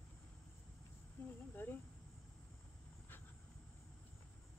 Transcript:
Buddy.